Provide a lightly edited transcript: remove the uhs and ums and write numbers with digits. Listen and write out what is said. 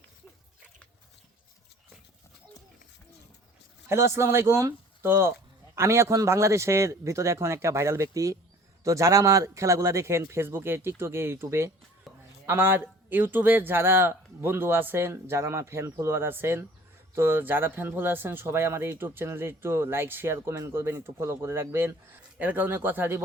Hello, আসসালামু আলাইকুম। তো আমি এখন বাংলাদেশের ভিতরে এখন একটা ভাইরাল ব্যক্তি। তো যারা আমার খেলাগুলা দেখেন ফেসবুকে, টিকটকে, ইউটিউবে, আমার ইউটিউবে যারা বন্ধু আছেন, যারা আমার ফ্যান ফলোয়ার আছেন, তো যারা ফ্যান ফলোয়ার আছেন সবাই আমার ইউটিউব চ্যানেলে একটু like, share, comment করবেন, একটু ফলো করে রাখবেন। এর কারণে কথাটি।